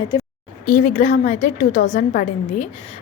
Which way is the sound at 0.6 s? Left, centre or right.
Left.